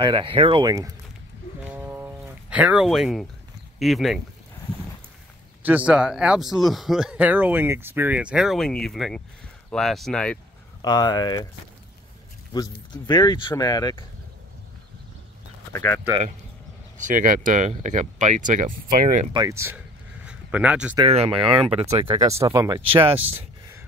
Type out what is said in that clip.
I had a harrowing, harrowing evening. Just an absolute harrowing experience, harrowing evening last night. Was very traumatic. I got, see, I got bites, I got fire ant bites, but not just there on my arm, but it's like I got stuff on my chest.